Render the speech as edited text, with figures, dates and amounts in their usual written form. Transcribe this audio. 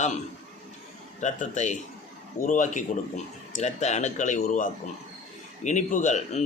இரத்தத்தை உருவாக்கி கொடுக்கும், இரத்த அணுக்களை உருவாக்கும். இனிப்புகள்.